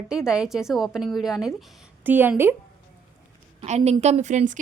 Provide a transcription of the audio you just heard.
దయచేసి opening video అనేది తీయండి. అండ్ ఇంకా మీ ఫ్రెండ్స్కి.